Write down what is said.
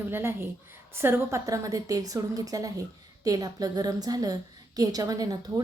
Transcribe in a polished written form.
ठेवलेलं आहे. सर्व पात्रामध्ये तेल सोडून घेतलेलं आहे. तेल आपलं गरम झालं की ह्याच्यामध्ये ना थोडं.